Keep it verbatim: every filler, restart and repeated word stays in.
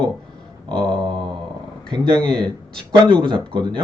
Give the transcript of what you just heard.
어, 굉장히 직관적으로 잡거든요.